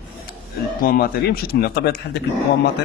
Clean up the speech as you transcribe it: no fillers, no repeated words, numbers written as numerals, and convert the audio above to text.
ال point matériel مشات منها. بطبيعة الحال داك ال point matériel.